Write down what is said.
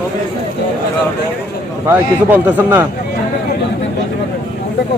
ভাই, কিছু বলতেছেন না?